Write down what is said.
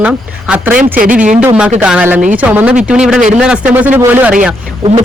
അത്രയും ചെടി വീണ്ടും ഉമ്മാക്ക് കാണാമല്ലെന്ന്. ഈ ചുമന്ന പിറ്റൂണി ഇവിടെ വരുന്ന കസ്റ്റമേഴ്സിന് പോലും അറിയാം. ഉമ്മ.